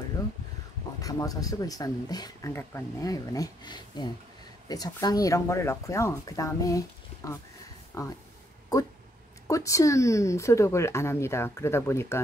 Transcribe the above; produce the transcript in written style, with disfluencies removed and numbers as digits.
걸로 담아서 쓰고 있었는데 안 갖고 왔네요, 이번에. 예. 네, 적당히 이런 거를 넣고요. 그 다음에 꽃은 소독을 안 합니다. 그러다 보니까.